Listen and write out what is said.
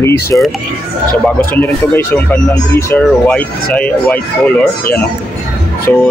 Greaser. So bago gusto niyo rin to guys, yung kanilang greaser, white color. Ayan o. So